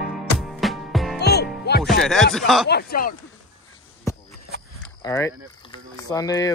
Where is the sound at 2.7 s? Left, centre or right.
Left.